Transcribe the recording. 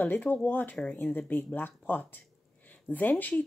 A little water in the big black pot. Then she